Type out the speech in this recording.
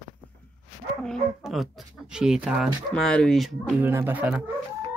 Ott sétál. Már ő is ülne befele.